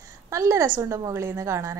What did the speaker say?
നല്ല രസമുണ്ട് മുകളിൽ നിന്ന് കാണാൻ.